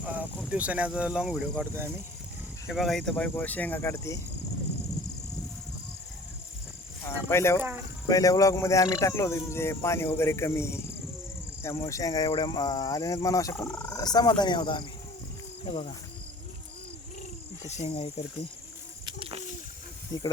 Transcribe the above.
खूप दिवसांनी आज लॉंग व्हिडिओ काढतोय आम्ही. हे बघा, इथं बायको शेंगा काढते. पहिल्या पहिल्या व्लॉगमध्ये आम्ही टाकलं होतं, म्हणजे पाणी वगैरे कमी आहे, त्यामुळे शेंगा एवढ्या आल्या नाहीत म्हणावं, पण समाधानी आहोत आम्ही. हे बघा, इथं शेंगा हे करते इकडं.